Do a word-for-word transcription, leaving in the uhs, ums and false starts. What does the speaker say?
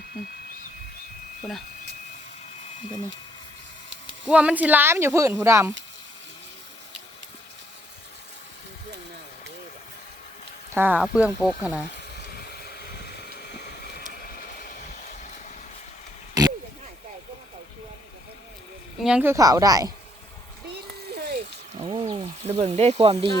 อืม พูดนะ ตัวนี้ กลัวมันสิล้ายมันอยู่พื้นผู้ดำ ถ้าเอาเพื่องปกค่ะนะ ยังคือขาวได้ บินเฮ้ย โอ้ระเบิงได้ความดี